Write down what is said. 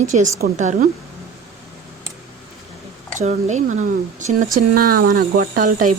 చేసుకుంటారు. చూడండి, మనం చిన్న చిన్న మన గొట్టాల టైప్.